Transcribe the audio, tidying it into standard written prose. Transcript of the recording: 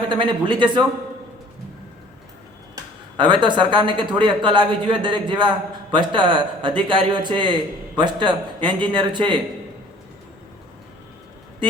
તમે એને ભૂલી જશો? હવે તો સરકારને કે થોડી અક્કલ આવી જોઈએ. દરેક જેવા ભ્રષ્ટ અધિકારીઓ છે, ભ્રષ્ટ એન્જિનિયર છે. તે.